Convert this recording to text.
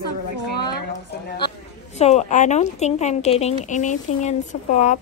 So I don't think I'm getting anything in Sephora.